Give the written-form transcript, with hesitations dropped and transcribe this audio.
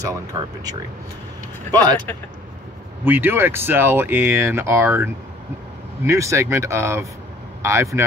In carpentry. But we do excel in our new segment of I've